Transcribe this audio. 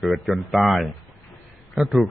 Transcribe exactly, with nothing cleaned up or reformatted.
เกิดจนตาย เขาถูก